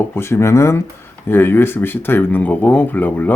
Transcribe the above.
보시면은 예, USB-C 타입 있는 거고 blah blah.